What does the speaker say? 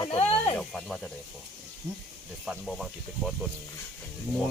ต้นนั้นแล้วฝันว่าจะได้พอได้ฝันบ่บางทีไปขอต้น ม่วง